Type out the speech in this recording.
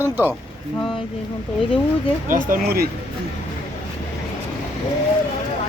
তো। হয় যে এখন তো ওই যে রাস্তায় মুড়ি।